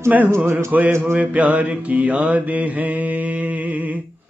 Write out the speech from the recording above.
मैं हूँ और खोए हुए प्यार की यादें हैं।